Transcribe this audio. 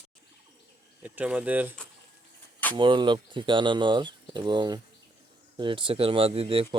এটা আমাদের মোড়ল থেকে আনা নর এবং রেড চেকার মাদি দিয়ে।